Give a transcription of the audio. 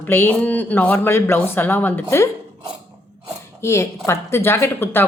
Plain normal blouse எல்லாம் வந்துட்டு 10 jacket குத்தா.